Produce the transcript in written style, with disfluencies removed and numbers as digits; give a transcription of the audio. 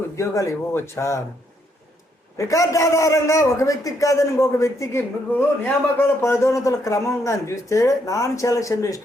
ఉద్యోగాలు ఇవ్వవచ్చా? రికార్డు ఆధారంగా ఒక వ్యక్తికి కాదని ఇంకొక వ్యక్తికి మీకు నియామకాల పదోన్నతుల క్రమంగా చూస్తే నాన్ సెలక్షన్.